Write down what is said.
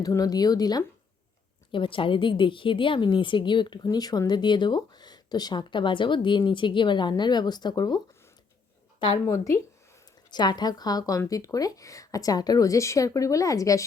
ধুনো দিয়েও দিলাম। এবার চারিদিক দেখিয়ে দিয়ে আমি নিচে গিয়েও একটুখানি সন্ধে দিয়ে দেবো। তো শাঁখটা বাজাবো, দিয়ে নিচে গিয়ে এবার রান্নার ব্যবস্থা করব। তার মধ্যেই চাটা খাওয়া কমপ্লিট করে, আর চাটা রোজের শেয়ার করি বলে আজকে আর।